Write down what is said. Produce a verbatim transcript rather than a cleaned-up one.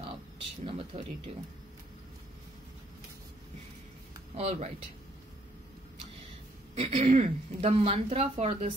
Out number thirty-two. All right. The mantra for this